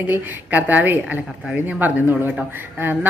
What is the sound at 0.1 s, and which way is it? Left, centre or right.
A woman's voice, right.